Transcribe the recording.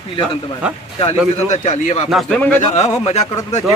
પી લો તમે તમારે. હા? તો મિત્રો, 40 તમે 40 વાપરો. નાસ્તો મંગાવી દો? હા, મજા કરો તમે.